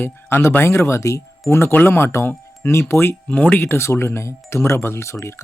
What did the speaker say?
அந்த பயங்கரவாதி உன்னை கொல்ல மாட்டோம், நீ போய் மோடி கிட்ட சொல்லுன்னு திமிரா பதில் சொல்லியிருக்கான்.